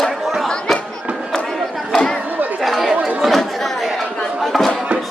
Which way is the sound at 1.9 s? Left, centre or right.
Centre.